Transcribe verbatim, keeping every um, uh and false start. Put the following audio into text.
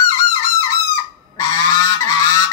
(no speech)